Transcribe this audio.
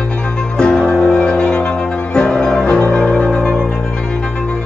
(no speech)